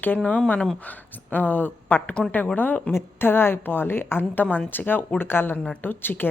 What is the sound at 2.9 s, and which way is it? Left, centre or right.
Speech, left.